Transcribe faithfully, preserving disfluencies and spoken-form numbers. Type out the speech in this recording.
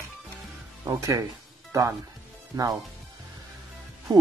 Okay, done. Now.